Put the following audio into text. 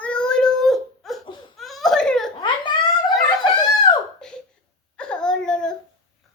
আর না, আমাকে বাঁচাও।